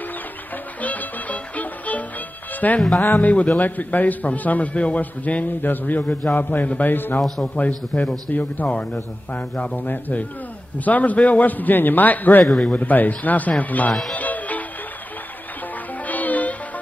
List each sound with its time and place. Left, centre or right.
0.7 s music: left
2.6 s a man's voice: left
7.2 s a man's voice: centre
7.4 s a man's voice: left
14.1 s music: left
16.1 s music: left